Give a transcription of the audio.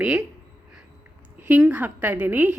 ಹಿಂಗೆ ಹಾಕ್ತಾಯಿದ್ದೀನಿ.